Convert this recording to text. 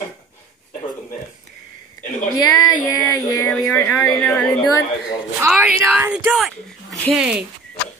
Never the myth. And the questions I get online is I get a lot of these We already know how to do it. Already know how to do it. Okay.